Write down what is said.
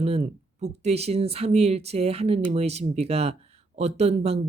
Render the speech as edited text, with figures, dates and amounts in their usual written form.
복되신 삼위일체 하느님의 신비가 어떤 방법.